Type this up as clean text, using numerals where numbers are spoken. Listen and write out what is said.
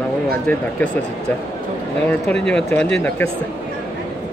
나 오늘 완전히 낚였어 진짜. 나 오늘 토리님한테 완전히 낚였어.